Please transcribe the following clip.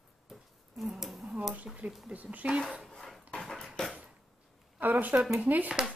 Washi klebt ein bisschen schief. Aber das stört mich nicht. Das